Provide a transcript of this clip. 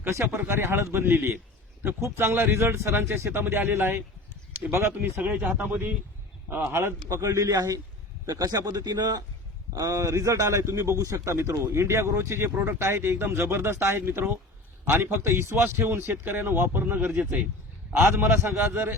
कशा प्रकारे हळद बनलेली आहे. तर खूप चांगला रिझल्ट सरांच्या शेतामध्ये आलेला आहे. हे बघा तुम्ही, सगळ्याच्या हातामध्ये हळद पकडलेली आहे. तर कशा पद्धतीनं रिझल्ट आलाय तुम्ही बघू शकता मित्रो. इंडिया ग्रोचे जे प्रोडक्ट आहेत ते एकदम जबरदस्त आहेत मित्रो आणि फक्त विश्वास ठेवून शेतकऱ्यांना वापरणं गरजेचं आहे. आज मला सांगा, जर